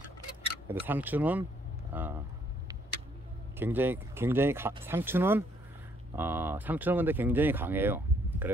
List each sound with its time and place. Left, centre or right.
0.8 s speech: centre
3.5 s speech: centre